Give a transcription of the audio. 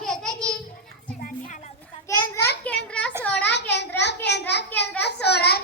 घेते की. केंद्रात केंद्र सोडा केंद्र, केंद्रात केंद्र सोडा.